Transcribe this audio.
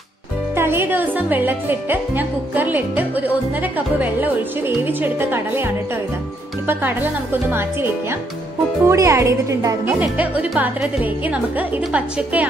തലേ ദിവസം വെള്ളത്തിലിട്ട് ഞാൻ കുക്കറിലിട്ട് ഒരു 1.5 കപ്പ് വെള്ളം ഒഴിച്ച് വേവിച്ചെടുത്ത കടലയാണ് കേട്ടോ ഇത്. ഇപ്പൊ കടല നമുക്കൊന്ന് മാറ്റി വെക്കാം. ഉപ്പുകൂടി ആഡ് ചെയ്തിട്ടുണ്ടായിരുന്നു. എന്നിട്ട് ഒരു പാത്രത്തിലേക്ക് നമുക്ക് ഇത് പച്ചക്കയാണ്.